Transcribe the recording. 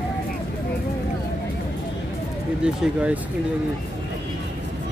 ये देखिए guys India gate.